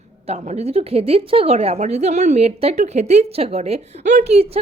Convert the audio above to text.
তা আমার যদি একটু খেতে ইচ্ছা করে, আমার যদি আমার মেয়েরটা একটু খেতে ইচ্ছা করে, আমার কি ইচ্ছা।